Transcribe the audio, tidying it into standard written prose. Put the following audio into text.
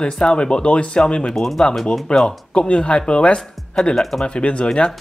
Thấy sao về bộ đôi Xiaomi 14 và 14 Pro cũng như HyperOS? Hãy để lại comment phía bên dưới nhé.